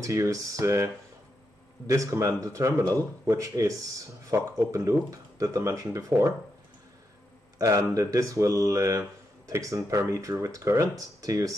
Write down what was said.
To use this command, the terminal, which is fuck openLuup that I mentioned before, and this will take some parameter with current to use